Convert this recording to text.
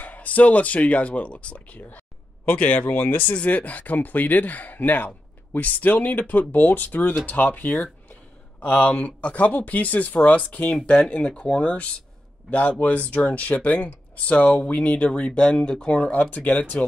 So let's show you guys what it looks like here. Okay, everyone, this is it completed. Now, we still need to put bolts through the top here. A couple pieces for us came bent in the corners. That was during shipping. So we need to rebend the corner up to get it to